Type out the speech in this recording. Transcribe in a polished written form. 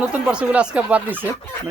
নতুন পারছে ওগুলো আজকে বাদ দিছে।